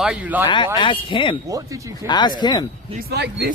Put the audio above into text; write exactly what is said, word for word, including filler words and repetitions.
Why you like? Why? A- ask him. What did you give him? Ask him. He's like this.